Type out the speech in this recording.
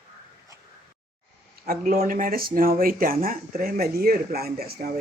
അഗ്ലോണിമയുടെ snow white ആണ്. ഇത്രയും വലിയൊരു പ്ലാന്റ് സ്നോ.